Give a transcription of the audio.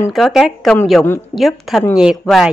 Có các công dụng giúp thanh nhiệt và.